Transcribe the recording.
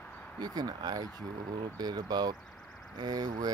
You can argue a little bit about,